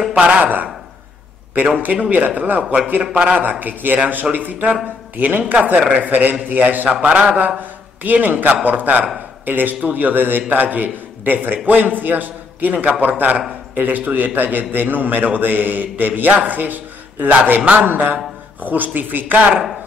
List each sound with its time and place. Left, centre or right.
0.1 s a man's voice: right
1.8 s a man's voice: right
3.0 s a man's voice: centre
3.3 s a man's voice: right
6.9 s speech: centre
8.0 s a man's voice: right
17.8 s a man's voice: right